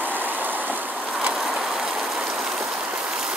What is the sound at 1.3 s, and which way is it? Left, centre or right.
Train, centre.